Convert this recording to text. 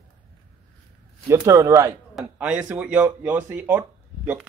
You turn right. And you see what you see out, you